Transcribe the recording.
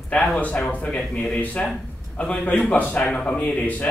Távolságok, szögek mérése, az mondjuk a lyukasságnak a mérése.